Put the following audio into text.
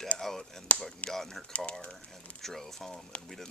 out and fucking got in her car and drove home, and we didn't.